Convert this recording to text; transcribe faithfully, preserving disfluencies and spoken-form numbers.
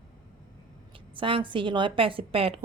สร้าง สี่ร้อยแปดสิบแปด